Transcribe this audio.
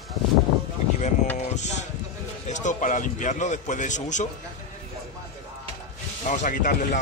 Aquí vemos esto para limpiarlo después de su uso. Vamos a quitarle la